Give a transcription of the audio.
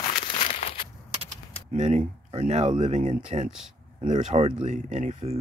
Many are now living in tents, and there is hardly any food.